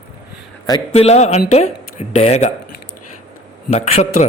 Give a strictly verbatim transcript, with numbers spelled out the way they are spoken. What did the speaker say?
Aquila అంటే డేగ, నక్షత్ర.